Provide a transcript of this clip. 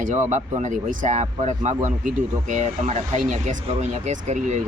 જવાબ આપતો નથી. પૈસા પરત માગવાનું કીધું તો કે તમારા થાય ત્યાં કેસ કરો, અહીંયા કેસ કરી લે.